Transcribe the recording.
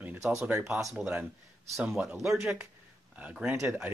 I mean, it's also very possible that I'm somewhat allergic. Granted, I